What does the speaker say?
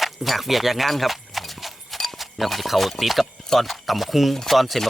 ยากเวียกยากงานครับ ครับ สิเข้าติดกับตอนตำบักหุ่ง ตอนเส้น